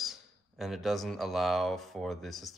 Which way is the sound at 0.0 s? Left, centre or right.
Centre.